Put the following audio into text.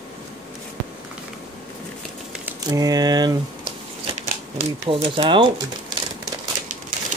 And let me pull this out.